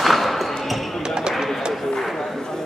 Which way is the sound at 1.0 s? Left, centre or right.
Right.